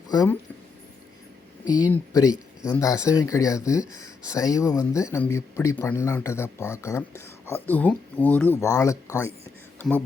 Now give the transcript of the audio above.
மீன் fry. இது வந்து அசைவம் கிடையாது, சைவம் வந்து நம்ம எப்படி பண்ணலான்றதை பார்க்கலாம். அதுவும் ஒரு வாழைக்காய் நம்ம.